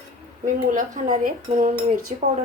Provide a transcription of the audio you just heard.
मी मुलं खाणारे म्हणून मिरची पावडर.